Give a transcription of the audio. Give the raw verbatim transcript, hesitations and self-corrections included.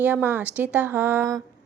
నియమాశ్రితః.